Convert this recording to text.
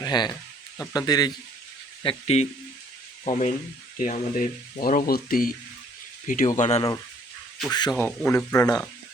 হ্যাঁ, আপনাদের এই একটি কমেন্টে আমাদের পরবর্তী ভিডিও বানানোর উৎসাহ অনুপ্রেরণা।